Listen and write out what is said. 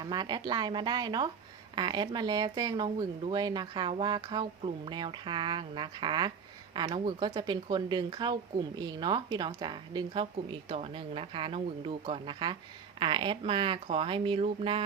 ามารถ add ไลน์มาได้เนาะ add มาแล้วแจ้งน้องหวึงด้วยนะคะว่าเข้ากลุ่มแนวทางนะคะ น้องหวึงก็จะเป็นคนดึงเข้ากลุ่มเองเนาะพี่น้องจ๋าดึงเข้ากลุ่มอีกต่อหนึ่งนะคะ น้องหวึงดูก่อนนะคะ add มาขอให้มีรูปหน้า